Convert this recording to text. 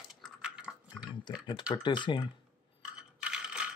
ఇది ఇంతే ఇటు పెట్టేసి.